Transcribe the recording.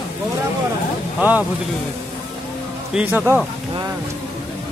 ହଁ, ବୁଝିଲି ବୁଝିଲି। ପିଇସା ତ? ହଁ।